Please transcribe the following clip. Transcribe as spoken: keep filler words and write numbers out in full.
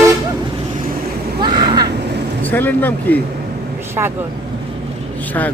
ছেলের নাম কি? সাগর। সাগর।